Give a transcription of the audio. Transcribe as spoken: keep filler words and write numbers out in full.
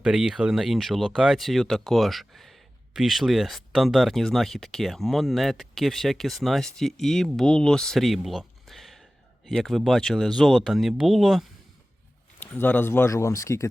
Переїхали на іншу локацію, також пішли стандартні знахідки, монетки, всякі снасті, і було срібло. Як ви бачили, золота не було. Зараз важу вам, скільки.